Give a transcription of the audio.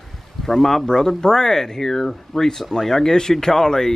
From my brother Brad here recently. I guess you'd call it a